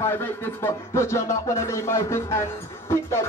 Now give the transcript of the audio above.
I rate this, but put your mouth when I mean my fist and pick that.